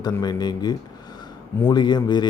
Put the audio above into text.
தன்மை நீங்கி மூலிகையும் வீரிய.